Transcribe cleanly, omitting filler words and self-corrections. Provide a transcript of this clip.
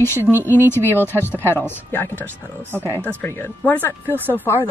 You need to be able to touch the pedals. Yeah, I can touch the pedals. Okay. That's pretty good. Why does that feel so far though?